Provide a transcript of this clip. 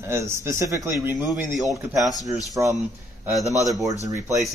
Specifically removing the old capacitors from the motherboards and replacing.